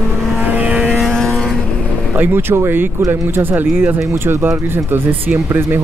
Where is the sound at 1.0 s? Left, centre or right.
Centre.